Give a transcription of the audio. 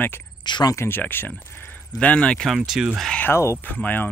Trunk injection. Then I come to help my own.